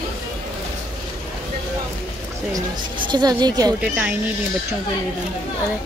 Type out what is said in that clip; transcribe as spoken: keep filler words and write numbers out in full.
सही है। इसके साथ ये क्या है? छोटे टाइनी भी हैं बच्चों के लिए भी। अरे।